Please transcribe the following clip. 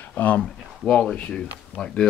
Wall issue like this.